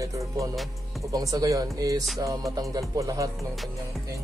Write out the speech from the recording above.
Po, no? Upang sa gayon is matanggal po lahat ng kanyang.